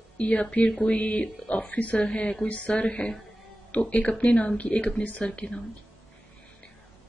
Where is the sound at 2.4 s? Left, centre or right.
Left.